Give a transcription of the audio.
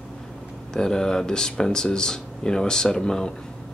that dispenses, you know, a set amount.